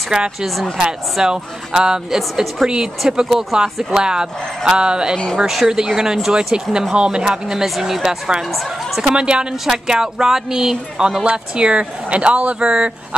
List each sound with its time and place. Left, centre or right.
0.1 s speech: right
5.5 s speech: centre
7.6 s speech: centre
9.0 s speech: right
11.2 s speech: right